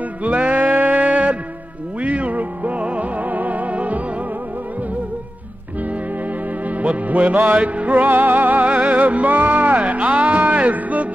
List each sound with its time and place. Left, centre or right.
0.2 s music: right
2.8 s music: right
3.2 s music: right
6.6 s music: right
7.9 s music: right
8.6 s music: right